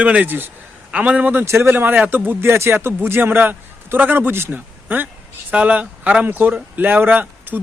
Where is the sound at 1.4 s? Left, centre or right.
Right.